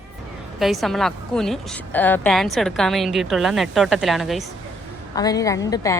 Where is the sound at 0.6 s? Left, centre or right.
Centre.